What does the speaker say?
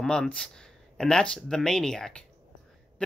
Months, and that's The Maniac. The